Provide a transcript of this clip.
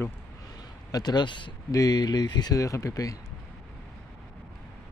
Atrás del edificio de RPP.